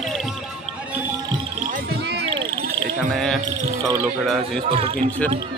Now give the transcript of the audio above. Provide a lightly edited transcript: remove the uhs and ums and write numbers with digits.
এখানে সব লোকেরা জিনিসপত্র কিনছে।